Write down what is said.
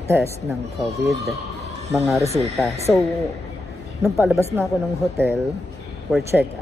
Test ng COVID, mga resulta. So, nung palabas na ako ng hotel for check.